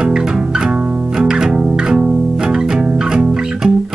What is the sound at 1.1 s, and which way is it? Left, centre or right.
Music, centre.